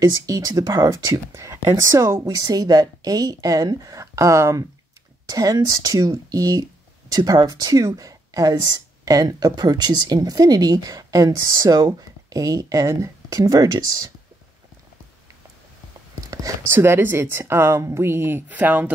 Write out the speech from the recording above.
Is e to the power of 2. And so we say that an tends to e to the power of 2 as n approaches infinity, and so an converges. So that is it. We found the